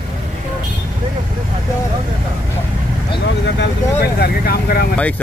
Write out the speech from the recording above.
एक.